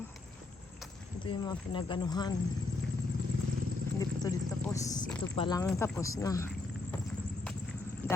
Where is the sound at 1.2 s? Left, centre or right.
Centre.